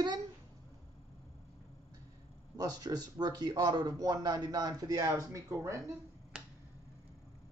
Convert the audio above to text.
Lustrous rookie auto to 199 for the Avs, Mikko Rantanen.